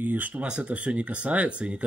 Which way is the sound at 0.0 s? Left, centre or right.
Right.